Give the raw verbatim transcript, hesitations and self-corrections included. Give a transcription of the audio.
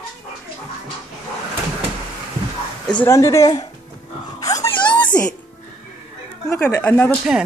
Is it under there? How we lose it? Look at it, another pen.